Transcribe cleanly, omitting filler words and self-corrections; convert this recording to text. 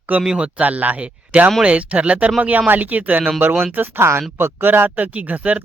कमी होत चालला आहे. त्यामुळेच ठरलं तर मग या मालिकेचं नंबर 1चं स्थान पक्कं राहतं की घसरतं.